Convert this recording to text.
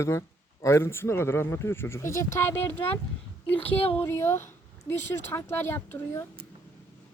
Erdoğan ayrıntısına kadar anlatıyor çocuk. Recep Tayyip Erdoğan ülkeye koruyor. Bir sürü tanklar yaptırıyor.